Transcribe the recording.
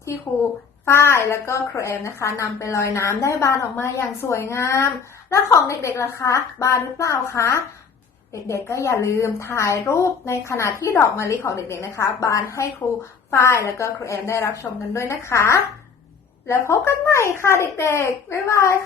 ที่ครูฝ้ายแล้วก็ครูแอมนะคะนำไปลอยน้ำได้บานออกมาอย่างสวยงาม และของเด็กๆล่ะคะ บานหรือเปล่าคะ เด็กๆก็อย่าลืมถ่ายรูปในขณะที่ดอกมะลิของเด็กๆนะคะ บานให้ครูฝ้ายแล้วก็ครูแอมได้รับชมกันด้วยนะคะ แล้วพบกันใหม่ค่ะเด็กๆ บ๊ายบาย.